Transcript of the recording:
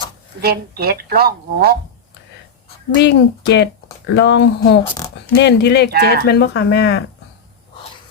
เด่น7รอง6 วิ่ง7รอง6เน้นที่เลข7แม่นบ่ค่ะแม่